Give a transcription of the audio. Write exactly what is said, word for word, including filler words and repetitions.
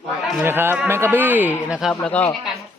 นี่นะครับแมงกะบี้นะครับ แล้วก็